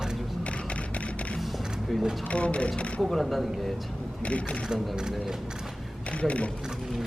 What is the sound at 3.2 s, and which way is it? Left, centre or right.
Speech, centre.